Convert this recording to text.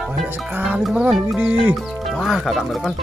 Banyak sekali teman-teman. Widih. Wah, kakak Melkan.